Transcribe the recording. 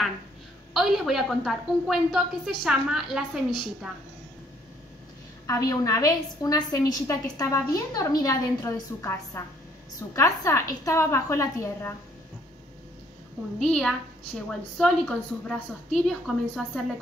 Hoy les voy a contar un cuento que se llama La Semillita. Había una vez una semillita que estaba bien dormida dentro de su casa. Su casa estaba bajo la tierra. Un día llegó el sol y con sus brazos tibios comenzó a hacerle